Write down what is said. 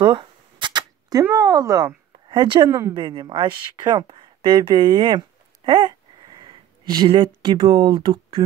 Değil mi oğlum? He canım benim, aşkım, bebeğim. He? Jilet gibi olduk.